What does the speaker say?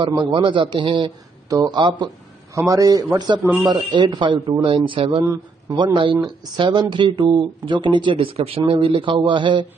मंगवाना चाहते हैं तो आप हमारे व्हाट्सएप नंबर 8529719732 जो कि नीचे डिस्क्रिप्शन में भी लिखा हुआ है,